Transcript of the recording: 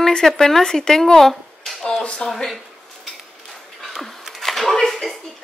Si apenas si tengo. Oh, sorry. No.